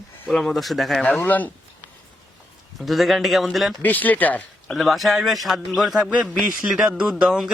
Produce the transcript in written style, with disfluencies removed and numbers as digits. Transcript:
বললাম আমার দর্শক দেখাই আমরা। হ্যাঁ, উলান। দুধের গ্যারান্টি কেমন দিলেন? 20 লিটার। আপনি বাসায় আসবে, 7 দিন ভরে থাকবে, 20 লিটার দুধ দহন।